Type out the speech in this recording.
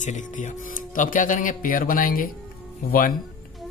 लिख दिया। तो अब क्या करेंगे, पेयर बनाएंगे 1।